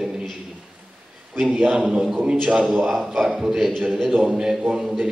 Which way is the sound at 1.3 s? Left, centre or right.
Centre.